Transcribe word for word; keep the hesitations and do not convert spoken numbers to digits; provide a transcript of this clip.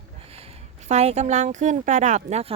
ไฟกำลังขึ้นประดับนะคะ